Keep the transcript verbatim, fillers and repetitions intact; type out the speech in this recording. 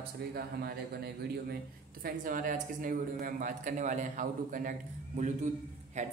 आप सभी का हमारे एक नए वीडियो में। तो फ्रेंड्स, हमारे आज के इस नए वीडियो में हम बात करने वाले हैं how to connect Bluetooth head.